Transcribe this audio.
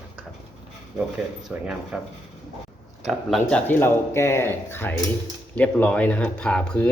ครับ โอเค สวยงามครับ ครับหลังจากที่เราแก้ไขเรียบร้อยนะฮะผ่าพื้น